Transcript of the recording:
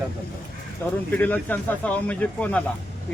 तरुण पिढीला चान्स असावा म्हणजे कोणाला?